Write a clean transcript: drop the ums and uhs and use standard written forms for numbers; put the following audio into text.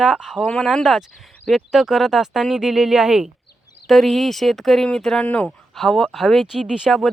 हवामान अंदाज व्यक्त करत असताना दिलेली आहे. तरीही शेतकरी मित्रांनो, हवेची दिशा.